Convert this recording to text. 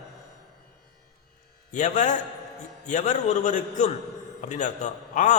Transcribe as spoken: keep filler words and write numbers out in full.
எவ எவர் ஒருவருக்கும் அப்படின்னு அர்த்தம். ஆ.